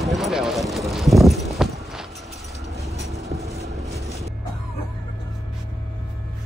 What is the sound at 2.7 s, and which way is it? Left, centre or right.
Vehicle, right.